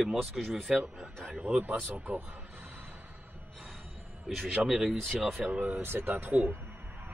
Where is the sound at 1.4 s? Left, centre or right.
Right.